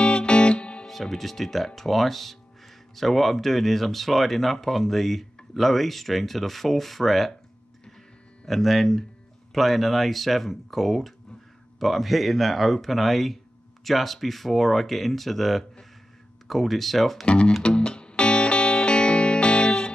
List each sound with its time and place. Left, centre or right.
0.0 s music: left
0.8 s speech: centre
8.5 s speech: centre
17.3 s speech: left
17.6 s music: left